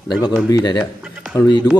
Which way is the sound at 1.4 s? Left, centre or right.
Left.